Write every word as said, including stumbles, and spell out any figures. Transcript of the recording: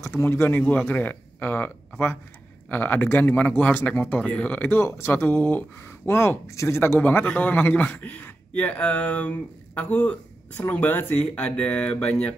Ketemu juga nih gue akhirnya uh, apa uh, adegan dimana gue harus naik motor Iya. gitu. Itu suatu wow, cita-cita gue banget atau emang gimana? Ya, em, aku seneng banget sih ada banyak.